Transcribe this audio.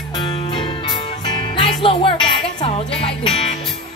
Nice little workout, that's all, just like this.